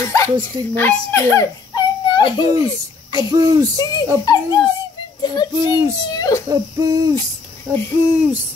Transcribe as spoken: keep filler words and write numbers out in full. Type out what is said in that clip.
Twisting my skin. Abuse! Abuse! Abuse! Abuse! Abuse! Abuse!